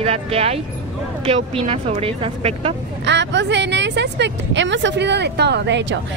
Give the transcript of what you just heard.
Que hay. ¿Qué opinas sobre ese aspecto? Ah, pues en ese aspecto hemos sufrido de todo, de hecho.